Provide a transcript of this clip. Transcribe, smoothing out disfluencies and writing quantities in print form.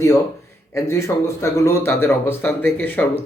যদিও এনজিও সংস্থাগুলো তাদের অবস্থান থেকে সর্বোচ্চ।